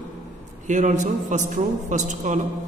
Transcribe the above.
Here also first row, first column.